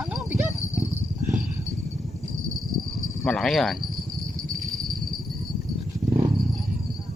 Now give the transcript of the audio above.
Ano, bigat. Malaki yan.